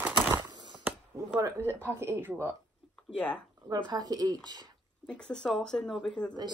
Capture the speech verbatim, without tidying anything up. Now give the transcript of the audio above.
We've got it, is it a packet each we've got? Yeah. We've got a packet each. Mix the sauce in though because it's